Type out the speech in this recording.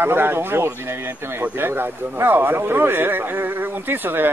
Hanno avuto un ordine evidentemente. Un po' di coraggio, no? No, hanno avuto un ordine, un tizio deve